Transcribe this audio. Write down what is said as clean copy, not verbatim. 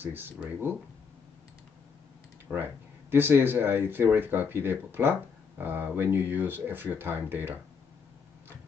Axis label. Right. This is a theoretical PDF plot when you use FUTime data.